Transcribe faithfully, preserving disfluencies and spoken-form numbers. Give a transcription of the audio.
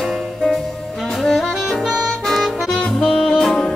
(no speech)